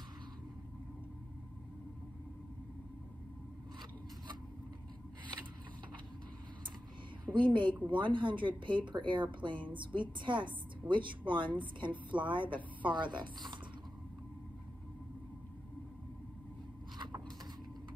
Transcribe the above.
We make 100 paper airplanes. We test which ones can fly the farthest.